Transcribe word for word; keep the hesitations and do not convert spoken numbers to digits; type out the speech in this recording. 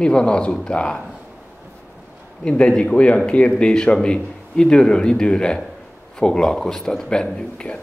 Mi van azután? Mindegyik olyan kérdés, ami időről időre foglalkoztat bennünket.